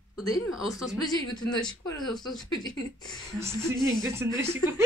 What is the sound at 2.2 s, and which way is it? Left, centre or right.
Speech, centre.